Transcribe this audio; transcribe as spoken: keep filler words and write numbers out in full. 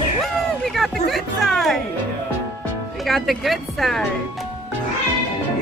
Woo, we got the good side. We got the good side.